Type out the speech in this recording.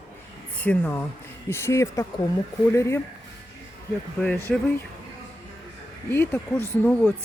Ціна. І ще є в такому кольорі, як бежевий. І також знову.